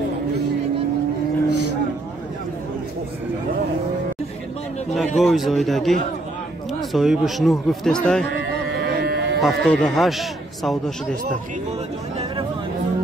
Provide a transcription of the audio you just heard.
Ина гови зоидагӣ соҳибаш 9 гуфтестай, 78 савдо шудестай.